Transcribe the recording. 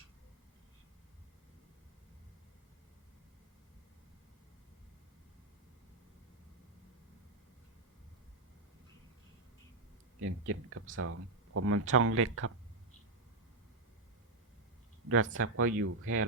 เรียง7กับ2ผมมันช่องเล็กครับ ยอดซับก็อยู่แค่